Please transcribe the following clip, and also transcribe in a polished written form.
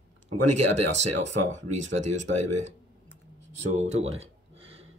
I'm going to get a better setup for these videos, by the way, so don't worry.